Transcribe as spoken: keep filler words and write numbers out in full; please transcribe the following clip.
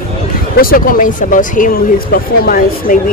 What's your comments about him, his performance, maybe?